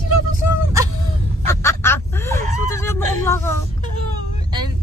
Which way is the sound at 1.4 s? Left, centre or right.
Centre.